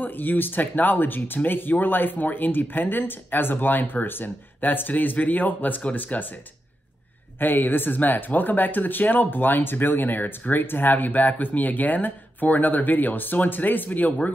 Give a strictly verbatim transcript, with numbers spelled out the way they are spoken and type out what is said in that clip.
Use technology to make your life more independent as a blind person? That's today's video. Let's go discuss it. Hey, this is Matt. Welcome back to the channel, Blind to Billionaire. It's great to have you back with me again for another video. So in today's video, we're